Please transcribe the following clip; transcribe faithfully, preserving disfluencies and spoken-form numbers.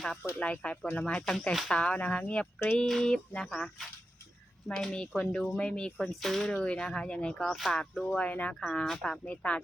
ค่ะเปิดไลฟ์ขายผลไม้ตั้งแต่เช้านะคะ เงียบกริบนะคะ ไม่มีคนดูไม่มีคนซื้อเลยนะคะ ยังไงก็ฝากด้วยนะคะ ฝากเมตตา